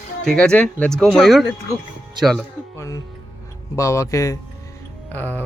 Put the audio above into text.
ঠিক আছে, let's go Mayur, চলো। এখন বাবাকে।